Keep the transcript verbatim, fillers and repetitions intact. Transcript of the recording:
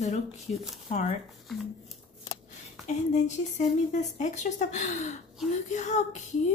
Little cute heart. And then she sent me this extra stuff. Look at how cute.